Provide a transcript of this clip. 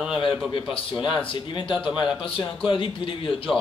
Una vera e propria passione, anzi è diventata ormai la passione ancora di più dei videogiochi.